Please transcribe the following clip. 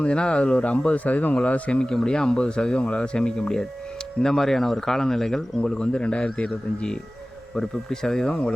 இருந்துச்சுன்னா அதில் ஒரு 50% உங்களால் சேமிக்க முடியும், 50% உங்களால் சேமிக்க முடியாது. இந்த மாதிரியான ஒரு காலநிலைகள் உங்களுக்கு வந்து 2025 ஒரு 50% உங்களுக்கு.